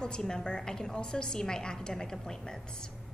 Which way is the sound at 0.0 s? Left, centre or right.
Centre.